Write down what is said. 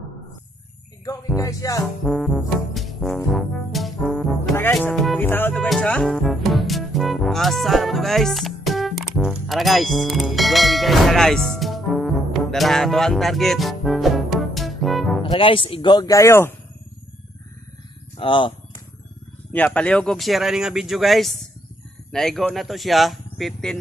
Igo guys siya. Tara guys, atong pangitaon to guys ha. Asa na to guys? Ara guys, igo guys siya guys. Dara ato ang target. Ara guys, igo kayo. Oh. Nya palihog og share ani nga video guys. Naigo na to siya 15.